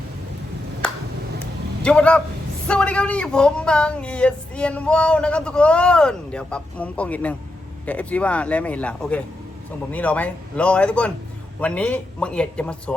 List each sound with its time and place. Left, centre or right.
1.8 s speech: centre